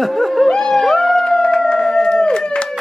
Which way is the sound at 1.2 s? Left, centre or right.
Left.